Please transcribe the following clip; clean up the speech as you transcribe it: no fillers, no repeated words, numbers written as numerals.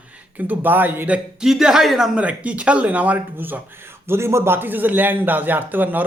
কিন্তু ভাই এটা কি দেখাইলেন আপনারা, কি খেললেন আমার একটু বুঝান। যদি মোর বাতিজে যে ল্যাংডা যে আটতে পারেন না।